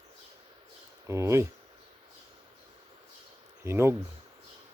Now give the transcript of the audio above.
Uy. Hinog.